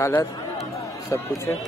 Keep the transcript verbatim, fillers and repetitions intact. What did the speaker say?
हालत सब कुछ है।